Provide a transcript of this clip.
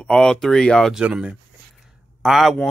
All three of y'all gentlemen. I want